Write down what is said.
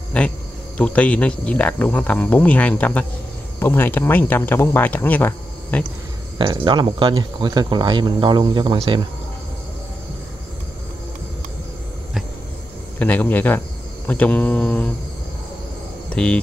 Đấy, Tuti thì nó chỉ đạt được khoảng tầm 42% thôi, 42 chấm mấy phần trăm cho 43 chẳng nha các bạn. Đấy, đó là một kênh nha. Còn cái kênh còn lại mình đo luôn cho các bạn xem nè. Đây, kênh này cũng vậy các bạn. Nói chung thì.